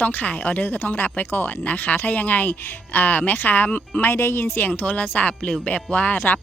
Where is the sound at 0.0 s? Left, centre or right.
Left.